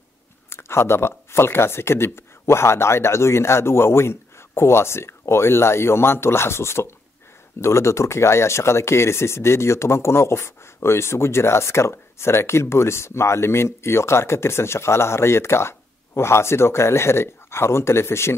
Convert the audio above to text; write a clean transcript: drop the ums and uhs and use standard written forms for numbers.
Haddaba falkaasi kadib waxaa dhacay dhacdooyin aada u waaweyn, kuwaasi oo ilaa iyo maantu la xasuusto. Dowladda Turkiga ayaa shaqada ka erisay 18,000 oo qof oo isugu jira askar, saraakiil boolis, macalimiin iyo qaar ka tirsan shaqaalaha rayidka ah. Waxaa sidoo kale la xiray xarun telefishin.